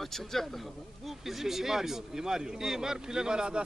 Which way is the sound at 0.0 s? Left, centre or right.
Centre.